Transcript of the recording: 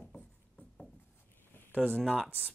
does not